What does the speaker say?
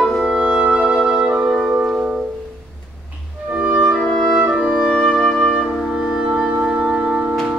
(no speech)